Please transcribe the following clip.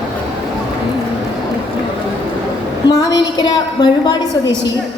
മാവേലിക്കര വഴുപാടി സ്വദേശി.